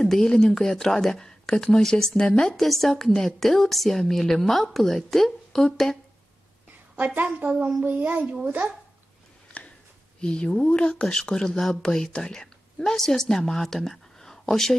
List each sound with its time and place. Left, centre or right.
0.0 s a woman's voice: centre
7.8 s a child's voice: right
10.2 s a woman's voice: centre